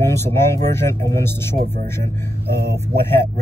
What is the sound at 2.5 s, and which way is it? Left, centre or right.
Speech, right.